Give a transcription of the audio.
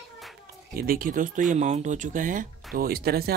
ये देखिए दोस्तों, ये माउंट हो चुका है। तो इस तरह से।